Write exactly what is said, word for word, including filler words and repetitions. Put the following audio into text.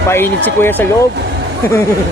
Painit si kuya sa loob.